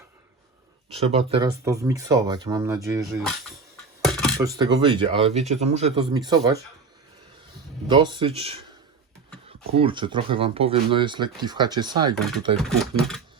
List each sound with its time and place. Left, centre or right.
0.9 s speech: right
4.0 s a sound: centre
4.4 s speech: centre
7.9 s speech: centre
9.7 s speech: centre
13.0 s a sound: centre